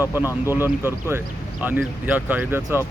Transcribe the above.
आपण आंदोलन करतोय आणि या कायद्याचा.